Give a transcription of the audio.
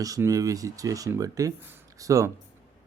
Maybe situation బట్టి. So.